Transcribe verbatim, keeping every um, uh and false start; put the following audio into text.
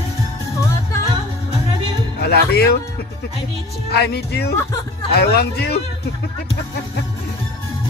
I love you. I need you. I need you. I want you.